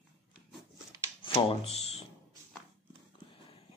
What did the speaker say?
False.